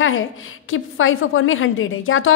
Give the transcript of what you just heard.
है कि 5 अपॉन में 100 है, या तो।